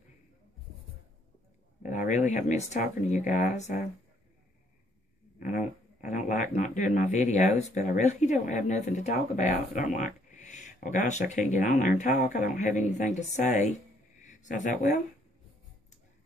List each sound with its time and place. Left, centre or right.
1.8 s speech: left
5.4 s speech: left